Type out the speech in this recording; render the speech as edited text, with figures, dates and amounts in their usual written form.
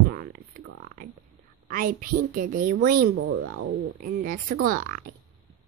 Promised God. I painted a rainbow in the sky.